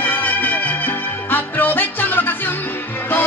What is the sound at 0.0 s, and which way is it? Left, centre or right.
Music, left.